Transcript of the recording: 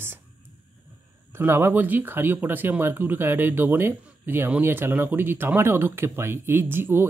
তাহলে আবার বলছি, ক্ষারীয় potassium mercuric iodide দ্রবণে যদি অ্যামোনিয়া চালনা করি, যদি তামাটে অধঃক্ষেপ পাই HgO।